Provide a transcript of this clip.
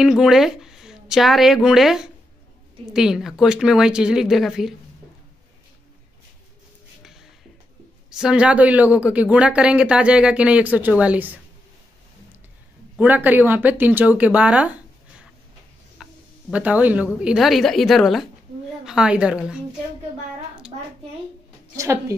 गुणे 4 ए गुणे 3, कोष्ठ में वही चीज लिख देगा। फिर समझा दो इन लोगों को कि गुणा करेंगे तो आ जाएगा कि नहीं 144। गुणा करिए वहां पे 3 चौके 12। बताओ इन लोगों को, इधर इधर इधर वाला, हाँ इधर वाला, 3 चौके 12, 12 3 36।